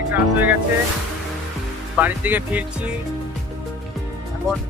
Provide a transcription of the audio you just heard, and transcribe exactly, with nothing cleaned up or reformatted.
রাত হয়ে গেছে, বাড়ির দিকে ফিরছি এখন।